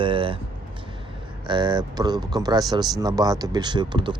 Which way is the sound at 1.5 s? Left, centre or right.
Centre.